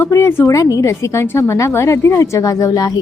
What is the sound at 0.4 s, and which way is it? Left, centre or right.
A woman's voice, left.